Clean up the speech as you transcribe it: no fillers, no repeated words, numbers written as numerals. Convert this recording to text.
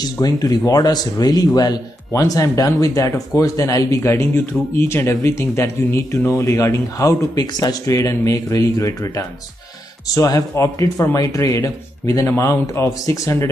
Is going to reward us really well. Once I'm done with that, of course, then I'll be guiding you through each and everything that you need to know regarding how to pick such trade and make really great returns. So I have opted for my trade with an amount of 600.